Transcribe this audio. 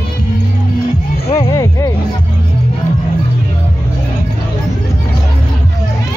Hey, hey, hey.